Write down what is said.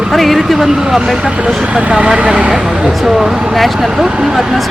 ಈ ರೀತಿ ಒಂದು ಅಂಬೇಡ್ಕರ್ ಫೆಲೋಶಿಪ್ ಅಂತ ಅವಾರ್ಡ್ಗಳಿದೆ. ಸೊ ನ್ಯಾಷನಲ್ದು ನೀವು ಅದನ್ನ.